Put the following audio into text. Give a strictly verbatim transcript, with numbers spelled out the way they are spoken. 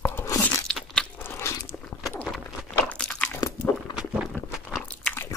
(no speech)